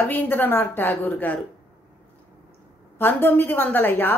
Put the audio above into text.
రవీంద్రనాథ్ ఠాగూర్ గారు 1950.